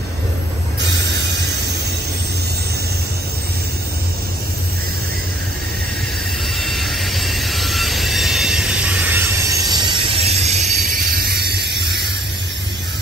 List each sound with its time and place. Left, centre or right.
0.7 s train: right
6.6 s train: centre
9.7 s train: centre; by 12.1 s right